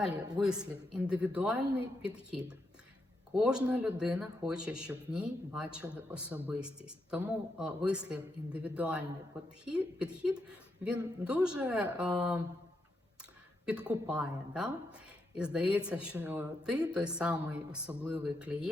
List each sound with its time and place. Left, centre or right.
0.3 s speech: centre
13.7 s speech: centre